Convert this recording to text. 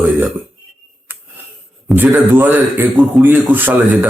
হয়ে যাবে, যেটা 2021-20-21 সালে যেটা।